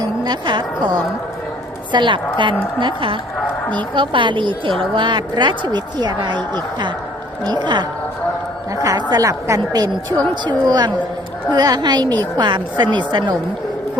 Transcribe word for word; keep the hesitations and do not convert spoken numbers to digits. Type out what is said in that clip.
นะคะของ สลับกันนะคะ นี้ก็บาลีเถรวาทราชวิทยาลัยอีกค่ะ นี้ค่ะ นะคะ สลับกันเป็นช่วงๆ เพื่อให้มีความสนิทสนม